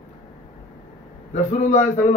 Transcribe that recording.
ரசூலுல்லாஹி.